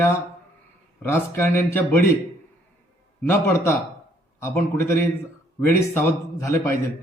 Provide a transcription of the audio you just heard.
राजकारण्यांच्या बळी न पडता आपण कुठेतरी वेळीच सावध झाले पाहिजे.